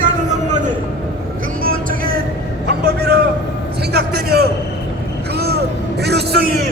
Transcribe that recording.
하는 것만이 근본적인 방법이라 생각되며 그 필요성이.